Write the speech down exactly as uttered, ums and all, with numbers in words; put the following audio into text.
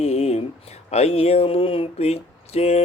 ஐயமும் பிச்ச.